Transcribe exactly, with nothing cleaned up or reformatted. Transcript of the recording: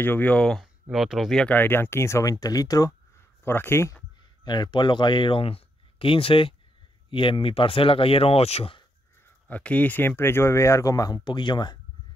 Llovió los otros días, caerían quince o veinte litros por aquí. En el pueblo cayeron quince y en mi parcela cayeron ocho. Aquí siempre llueve algo más, un poquillo más.